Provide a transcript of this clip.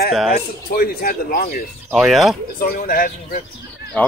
That's the toy he's had the longest. Oh yeah? It's the only one that hasn't ripped.